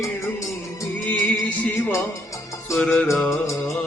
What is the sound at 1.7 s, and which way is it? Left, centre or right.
Music, left.